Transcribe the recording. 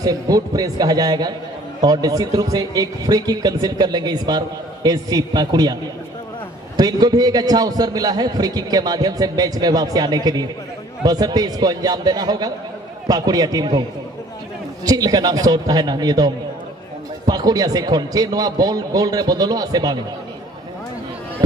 Boot press कहा जाएगा और निश्चित रूप से एक फ्री किक कंसीड कर लेंगे इस बार एससी पाकुड़िया। तो इनको भी एक अच्छा अवसर मिला है फ्री किक के माध्यम से मैच में वापसी आने के लिए, बशर्ते इसको अंजाम देना होगा पाकुड़िया टीम को। चेद लेकाना शॉट तहना निये दो पाकुड़िया से खन चे नोआ बॉल गोल रे बदलवा से बांग।